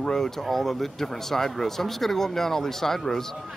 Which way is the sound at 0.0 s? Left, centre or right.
Centre.